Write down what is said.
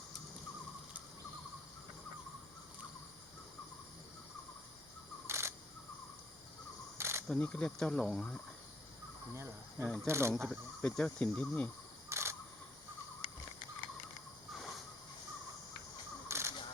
ตัวนี้ก็เรียกเจ้าหลงฮะ อันเนี้ยเหรอ เจ้าหลงจะเป็นเจ้าถิ่นที่นี่